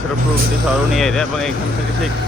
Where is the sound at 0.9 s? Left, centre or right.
Centre.